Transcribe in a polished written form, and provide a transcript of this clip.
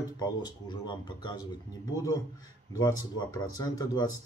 Полоску уже вам показывать не буду. 22%, 23.